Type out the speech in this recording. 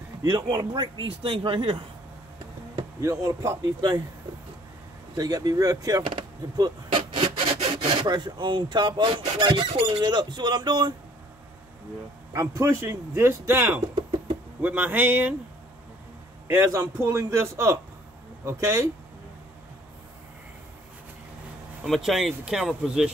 You don't want to break these things right here. You don't want to pop these things. So you got to be real careful to put some pressure on top of them while you're pulling it up. See what I'm doing? Yeah. I'm pushing this down with my hand as I'm pulling this up. Okay? I'm going to change the camera position.